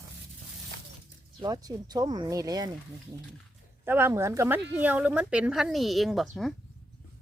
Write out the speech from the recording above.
รอชื่นชมนี่เลยนี่นี่นี่แต่ว่าเหมือนกับมันเหี่ยวหรือมันเป็นพันธุ์นี่เองบอกหึ